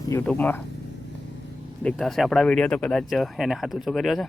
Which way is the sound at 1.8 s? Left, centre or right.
Centre.